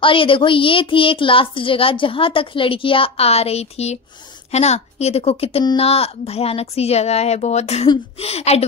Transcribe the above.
और ये देखो, ये थी एक लास्ट जगह जहां तक लड़कियां आ रही थी, है ना। ये देखो कितना भयानक सी जगह है, बहुत।